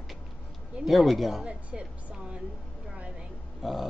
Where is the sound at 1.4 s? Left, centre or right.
Right.